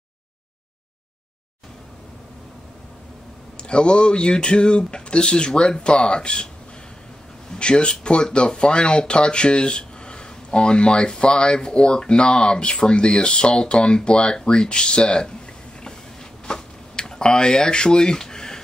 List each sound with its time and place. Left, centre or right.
3.6 s speech: left
7.5 s speech: left
16.4 s speech: centre
18.2 s a sound: centre